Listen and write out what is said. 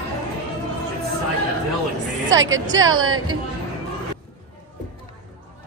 It's psychedelic, man. Psychedelic.